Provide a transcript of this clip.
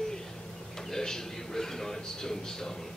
There should be written on its tombstone.